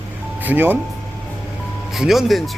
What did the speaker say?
9년? 9년 된 차.